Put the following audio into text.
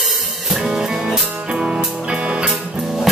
(no speech)